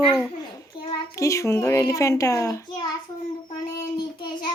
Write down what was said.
কি সুন্দর এলিফ্যান্টটা। কেউ আসুন দোকানে নিতে।